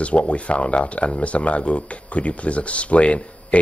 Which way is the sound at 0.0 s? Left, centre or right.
Left.